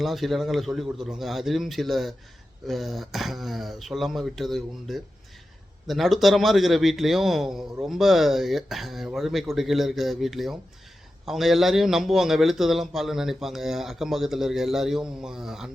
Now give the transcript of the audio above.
சில இடங்களில் சொல்லி கொடுத்துருவாங்க. அதிலும் சில சொல்லாமல் விட்டது உண்டு. இந்த நடுத்தரமாக இருக்கிற வீட்லேயும் ரொம்ப வறுமை கோட்டு கீழே இருக்க வீட்லேயும் அவங்க எல்லாரையும் நம்புவாங்க. வெளுத்ததெல்லாம் பாலுன்னு நினைப்பாங்க. அக்கம் பக்கத்தில் இருக்க எல்லாரையும்.